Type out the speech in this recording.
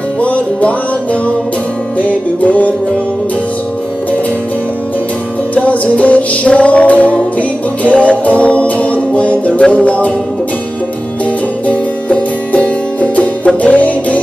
What do I know, baby Woodrose? Doesn't it show people get old when they're alone? Maybe.